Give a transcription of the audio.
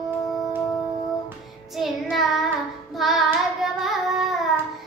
ಚಿನ್ನ ಭಾರ್ಗವ.